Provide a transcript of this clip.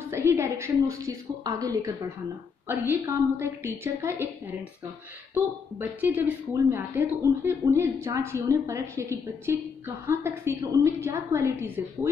सही डायरेक्शन में उस चीज़ को आगे लेकर बढ़ाना। और ये काम होता है एक टीचर का, एक पेरेंट्स का। तो बच्चे जब स्कूल में आते हैं तो उन्हें जांचिए, उन्हें परखिए कि बच्चे कहाँ तक सीख रहे हैं, उनमें क्या क्वालिटीज़ है। कोई।